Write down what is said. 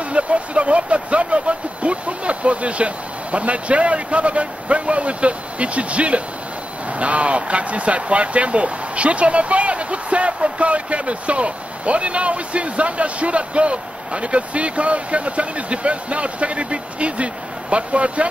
In the box, I hope that Zambia are going to boot from that position. But Nigeria recover very, very well with Echiejile. Now cuts inside for Tembo. Shoots from afar and a good save from Carl Ikeme. So only now we see Zambia shoot at goal. And you can see Carl Ikeme telling his defense now to take it a bit easy. But for Tembo.